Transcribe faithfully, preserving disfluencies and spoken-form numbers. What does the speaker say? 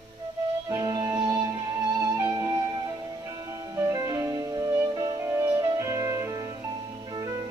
(no speech)